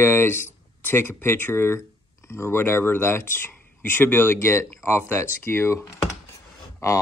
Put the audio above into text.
Guys, take a picture or whatever that you should be able to get off that SKU.